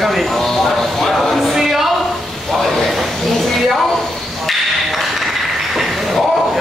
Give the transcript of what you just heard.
水了，水了。哦。